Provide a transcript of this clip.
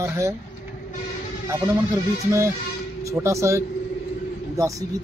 है। अपने मन के बीच में छोटा सा एक उदासी गीत।